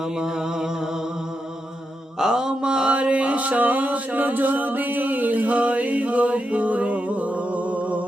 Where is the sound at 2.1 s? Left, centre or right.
Centre.